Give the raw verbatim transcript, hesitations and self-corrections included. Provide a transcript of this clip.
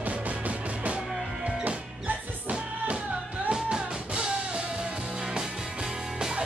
That's the summer.